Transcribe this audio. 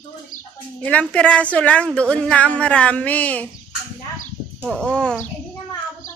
Ilang piraso lang, doon na ang marami. Oo. Hindi na maabot.